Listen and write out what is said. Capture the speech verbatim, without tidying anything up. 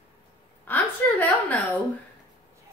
I'm sure they'll know.